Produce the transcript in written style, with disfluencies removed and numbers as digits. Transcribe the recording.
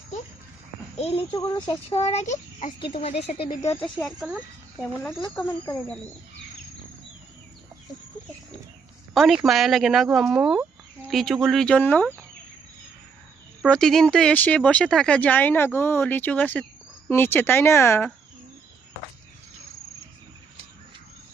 এই লিচুগুলো শেষ হওয়ার আগে আজকে তোমাদের সাথে ভিডিওটা শেয়ার করলাম, কেমন লাগলো কমেন্ট করে জানিও। অনেক মায়া লাগে না গো আম্মু লিচুগুলির জন্য? প্রতিদিন তো এসে বসে থাকা যায় না গো লিচু গাছের নিচে, তাই না?